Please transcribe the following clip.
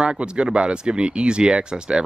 What's good about it, it's giving you easy access to